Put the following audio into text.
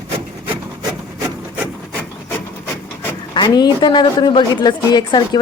आणि इथं ना तर तुम्ही बघितलंच की एकसारखी.